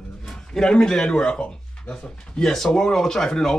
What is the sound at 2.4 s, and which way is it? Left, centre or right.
Speech, centre.